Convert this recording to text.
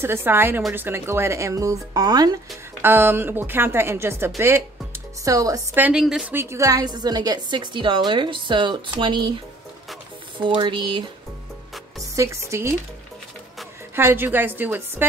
To the side, and we're just going to go ahead and move on. We'll count that in just a bit. So spending this week, you guys, is going to get $60. So 20, 40, 60. How did you guys do with spending?